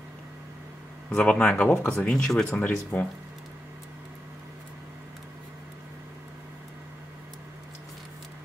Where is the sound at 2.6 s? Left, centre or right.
Left.